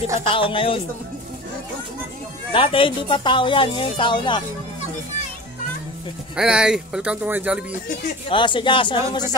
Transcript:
Hindi pa tao ngayon. Dati hindi pa tao yan, ngayon tao na. Hi, Nay. Welcome to my Jollibee. Ah, sige, ano masasabi?